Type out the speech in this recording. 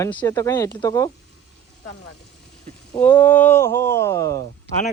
બનશે તો કઈ એટલે તો કહું. 3 વાગે. ઓહો, આના.